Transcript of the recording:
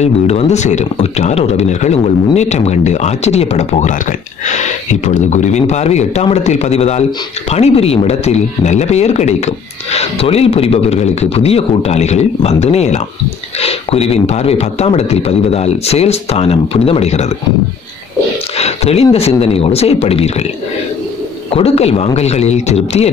வீடு வந்து சேரும். உற்றார் உறவினர்கள் உங்கள் முன்னேற்றம் கண்டு ஆச்சரியப்பட போகிறார்கள். இப்பொழுது குருவின் பார்வை 8ஆம் இடத்தில் பதிவதால் பணிபுரியும் இடத்தில் நல்ல பெயர் கிடைக்கும். தொழில் புரிபவர்களுக்கு புதிய கூட்டாளிகள் வந்து நேயலாம். குருவின் பார்வை 10ஆம் இடத்தில் பதிவதால் செயல் ஸ்தானம் புனிதமடைகிறது. தெளிந்த சிந்தனையோடு செயற்படுவீர்கள். கொடுக்கல் வாங்கல்களில் திருப்தி.